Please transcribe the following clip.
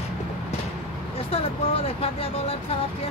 Esta le puedo dejar de a dólar cada pieza.